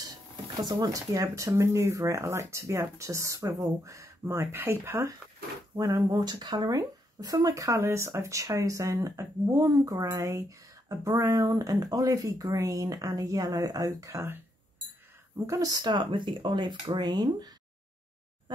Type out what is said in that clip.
Because I want to be able to maneuver it, I like to be able to swivel my paper when I'm watercolouring. For my colours, I've chosen a warm grey, a brown, an olivey green and a yellow ochre. I'm going to start with the olive green.